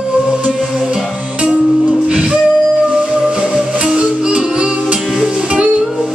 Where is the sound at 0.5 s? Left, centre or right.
Centre.